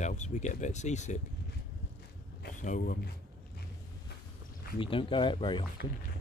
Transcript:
We get a bit seasick, so we don't go out very often.